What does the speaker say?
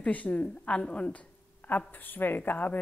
Typischen An- und Abschwellgabeln.